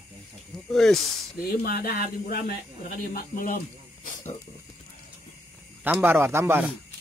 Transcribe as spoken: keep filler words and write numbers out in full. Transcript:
Wis. Di imah dahar jeung gurame, mereka di melem. Tambar war, tambar.